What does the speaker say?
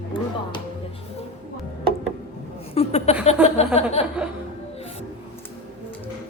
뭘 봐.